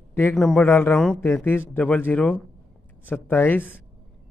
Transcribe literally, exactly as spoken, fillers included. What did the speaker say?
Tag number डाल रहा हूँ तैंतीस डबल जीरो सत्ताईस।